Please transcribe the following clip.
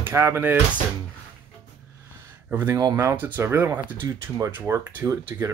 Cabinets and everything all mounted, so I really don't have to do too much work to it to get